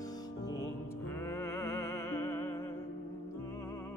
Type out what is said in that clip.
Und